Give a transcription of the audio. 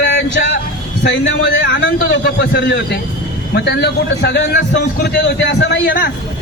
यांच्या सैन्यामध्ये अनंत लोक पसरले होते. मग त्यांना कुठं सगळ्यांना संस्कृत येत होते असं नाहीये ना.